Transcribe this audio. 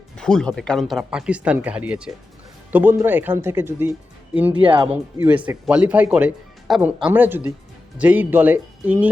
ভুল হবে, কারণ তারা পাকিস্তানকে হারিয়েছে। তো বন্ধুরা, এখান থেকে যদি ইন্ডিয়া এবং ইউএসএ কোয়ালিফাই করে এবং আমরা যদি যেই দলে ইংল্যান্ড।